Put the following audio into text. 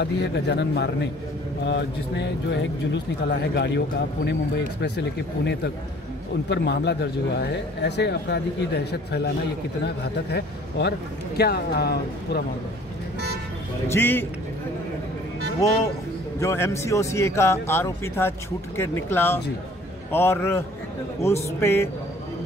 है गजानन मारने, जिसने जो एक जुलूस निकाला है गाड़ियों का पुणे मुंबई एक्सप्रेस से लेकर पुणे तक, उन पर मामला दर्ज हुआ है। ऐसे अपराधी की दहशत फैलाना ये कितना घातक है और क्या पूरा मामला? जी, वो जो MCOCA का आरोपी था छूट के निकला जी। और उस पे।